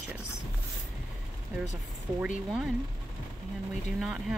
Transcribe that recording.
There's a 41, and we do not have